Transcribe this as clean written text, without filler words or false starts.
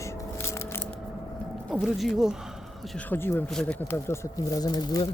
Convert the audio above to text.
Obrodziło, chociaż chodziłem tutaj tak naprawdę ostatnim razem, jak byłem.